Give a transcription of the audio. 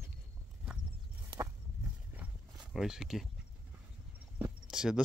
Olha isso aqui. Isso é da